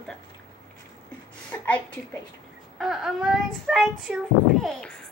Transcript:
I like toothpaste. I want to try toothpaste.